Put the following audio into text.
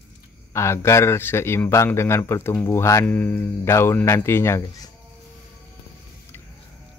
agar seimbang dengan pertumbuhan daun nantinya guys.